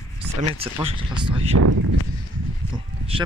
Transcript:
Samice pořád stojí.